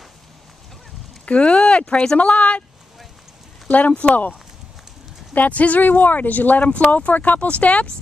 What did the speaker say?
Good. Praise him a lot. Let him flow. That's his reward, is you let him flow for a couple steps.